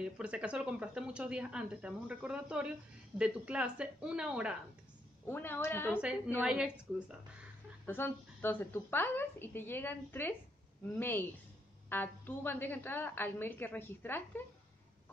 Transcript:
Por si acaso lo compraste muchos días antes, te damos un recordatorio de tu clase una hora antes. Una hora antes. Entonces, No hay excusa. Entonces tú pagas y te llegan 3 mails a tu bandeja de entrada, al mail que registraste.